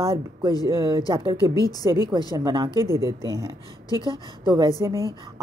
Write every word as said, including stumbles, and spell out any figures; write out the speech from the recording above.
Chapter के बीच से भी क्वेश्चन बना के दे देते हैं, ठीक है। तो वैसे में।